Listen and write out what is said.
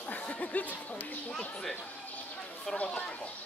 そのまま取ってこう。